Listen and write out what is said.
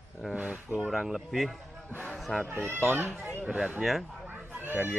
Kurang lebih 1 ton beratnya. Dan